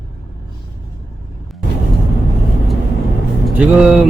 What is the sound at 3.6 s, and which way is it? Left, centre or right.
Speech, centre.